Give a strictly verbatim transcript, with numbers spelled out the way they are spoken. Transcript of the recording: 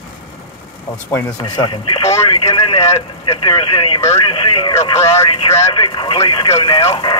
I'll explain this in a second. Before we begin the net, if there is any emergency or priority traffic, please go now.